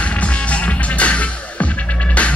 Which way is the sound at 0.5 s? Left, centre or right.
Left.